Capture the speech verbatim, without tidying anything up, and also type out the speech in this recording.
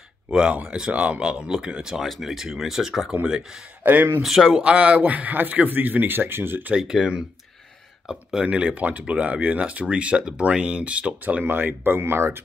Well, it's, I'm, I'm looking at the time, it's nearly two minutes. Let's crack on with it. Um, so I, I have to go for these venesections that take um, a, uh, nearly a pint of blood out of you, and that's to reset the brain, to stop telling my bone marrow to